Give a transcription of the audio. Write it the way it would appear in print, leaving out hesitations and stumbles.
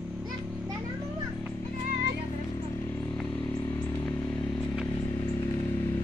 Ya,